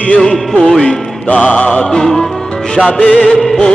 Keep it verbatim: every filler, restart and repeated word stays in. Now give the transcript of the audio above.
Cuidado, já depois.